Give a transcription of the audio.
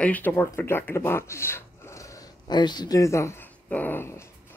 I used to work for Jack in the Box. I used to do the